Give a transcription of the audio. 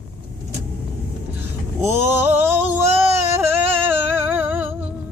Oh, world.